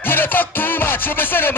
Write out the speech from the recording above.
You dey talk too much, you be say.